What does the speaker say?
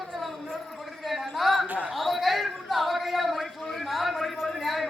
நான் உன்னிடத்தில் கொடுக்கிறேன் அண்ணா. அவ கையில் கொடுத்து அவ கையால் மடிக்க சொல்லு, நான் மடிப்பது நியாயம்.